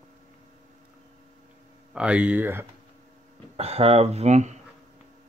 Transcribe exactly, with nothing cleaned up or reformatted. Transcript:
I have.